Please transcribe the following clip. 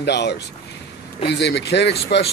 It is a mechanic special.